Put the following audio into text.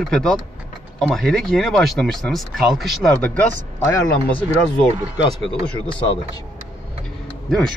Pedal ama hele ki yeni başlamışsanız kalkışlarda gaz ayarlanması biraz zordur. Gaz pedalı şurada sağdaki. Değil mi?